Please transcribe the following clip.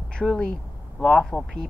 Truly lawful people.